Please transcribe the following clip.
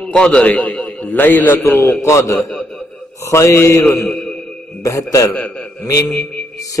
कद्र, लैलतुल कद्र, खैरुन बेहतर, मिन।